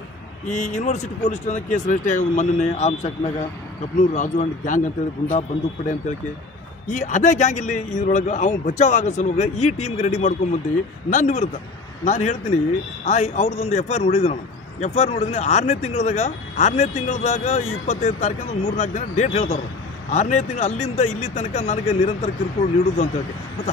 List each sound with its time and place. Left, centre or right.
0.5 s speech: left
6.9 s speech: left